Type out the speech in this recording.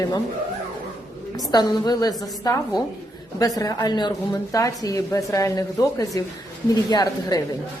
Чином встановили заставу без реальної аргументації, без реальних доказів 1 мільярд гривень.